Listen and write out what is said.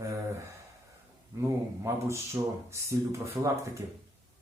Ну, мабуть, що з ціллю профілактики.